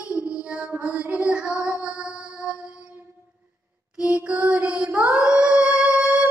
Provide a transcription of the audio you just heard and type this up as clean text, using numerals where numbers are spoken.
আমার হাল, কি করে বল।